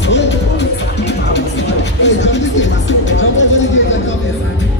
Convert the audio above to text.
Hey, jump the gate. Jump over the gate and come in.